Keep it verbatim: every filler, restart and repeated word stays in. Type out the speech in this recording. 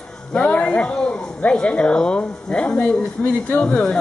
Ja, ja, wij, wij zijn er al. Oh, De familie, de familie Tilburg.